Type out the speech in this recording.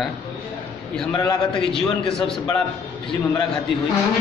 ये हमरा लागत है कि जीवन के सबसे बड़ा फिल्म हमरा खातिर हुई।